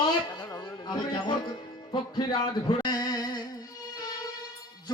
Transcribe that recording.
আমি কেমন পক্ষীরাজ ঘুরে।